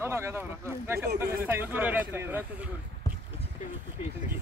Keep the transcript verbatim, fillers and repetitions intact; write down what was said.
No nogę, dobra, dobra. Ręka, do góry, ręce, ręce do góry.